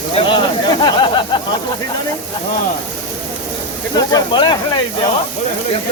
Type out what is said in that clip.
ઉપર બળે હલાઈ દે હો.